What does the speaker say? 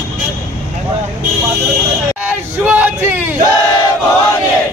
Shivaji.